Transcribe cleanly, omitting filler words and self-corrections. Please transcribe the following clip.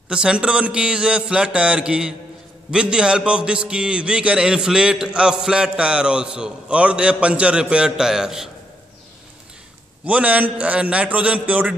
The center one key is a flat tire key. With the help of this key, we can inflate a flat tire also or a puncture repair tire. One end nitrogen purity.